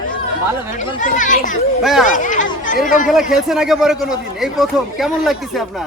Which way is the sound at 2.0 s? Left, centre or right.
Left.